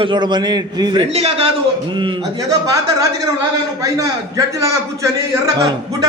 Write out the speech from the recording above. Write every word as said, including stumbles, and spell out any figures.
చూడమని. ఫ్రెండ్లీగా కాదు, అది ఏదో పాత రాజకీయం లాగా నువ్వు పైన జడ్జి లాగా కూర్చొని ఎర్ర గుడ్డ.